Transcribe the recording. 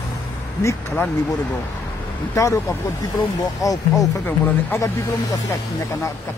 Ni kalan niveau de don, n t'a dɔn k'a fɔ ko diplôme bɔ aw fɛn fɛn bolo dɛ, aw ka diplôme ka se ka tiɲɛ ka na ka.